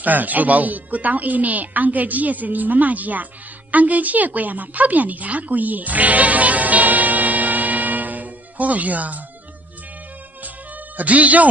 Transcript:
အဲဆိုပါဦး။ ကိုတောင်းအေးနဲ့အန်ကယ်ကြီးရဲ့ဇနီးမမကြီးကအန်ကယ်ကြီးရဲ့ကွယ်ရမှာဖောက်ပြန်နေတာကိုကြီးရဲ့။ ဟုတ်ဗျာ၊အဒီကြောင့်။